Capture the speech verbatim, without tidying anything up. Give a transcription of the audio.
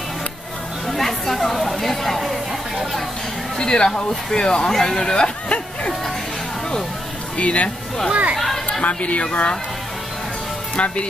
She did a whole spill on her little. Who? Eden. What? My video girl. My video.